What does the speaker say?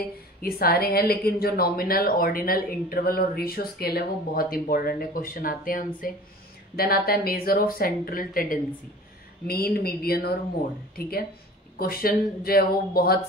ये सारे हैं, लेकिन जो nominal, ordinal, interval और रेशियो स्केल है वो बहुत इंपॉर्टेंट है, क्वेश्चन आते हैं उनसे। Then आता है measure of central tendency, mean, median और मोड, ठीक है। क्वेश्चन जो है वो बहुत